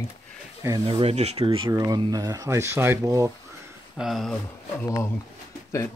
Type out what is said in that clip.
And the registers are on the high sidewalk along that.